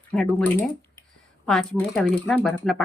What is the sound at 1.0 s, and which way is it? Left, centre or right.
Speech, centre.